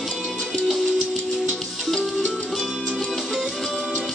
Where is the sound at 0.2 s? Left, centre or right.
Centre.